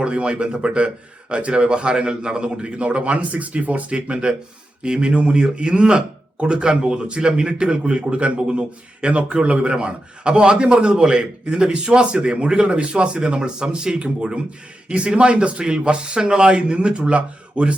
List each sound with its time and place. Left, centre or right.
0.0 s a man's voice: right
3.8 s speech: right
9.7 s speech: right